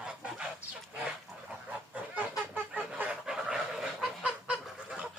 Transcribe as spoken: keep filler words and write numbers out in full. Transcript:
(no speech)